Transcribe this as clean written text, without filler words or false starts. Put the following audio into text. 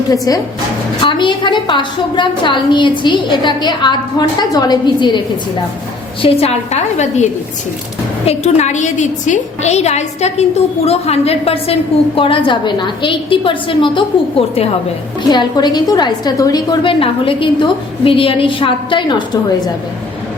উঠেছে। আমি এখানে 500 গ্রাম চাল নিয়েছি, এটাকে আধ ঘন্টা জলে ভিজিয়ে রেখেছিলাম, সেই চালটা এবার দিয়ে দিচ্ছি, একটু নাড়িয়ে দিচ্ছি। এই রাইসটা কিন্তু পুরো 100% কুক করা যাবে না, 80% মতো কুক করতে হবে। খেয়াল করে কিন্তু রাইসটা তৈরি করবেন, না হলে কিন্তু বিরিয়ানির স্বাদটাই নষ্ট হয়ে যাবে।